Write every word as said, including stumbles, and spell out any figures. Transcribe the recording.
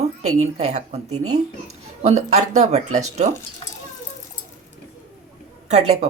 ತೆಂಗಿನಕಾಯಿ ಹಾಕ್ಕೊತೀನಿ. ಒಂದು ಅರ್ಧ ಬಟ್ಲಷ್ಟು ಕಡಲೆಪಪ್ಪು.